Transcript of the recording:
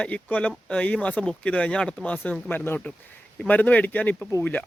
ഇക്കൊല്ലം ഈ മാസം ബുക്ക് ചെയ്ത് കഴിഞ്ഞാൽ അടുത്ത മാസം നിങ്ങൾക്ക് മരുന്ന് കിട്ടും. ഈ മരുന്ന് മേടിക്കാൻ ഇപ്പോൾ പോവില്ല.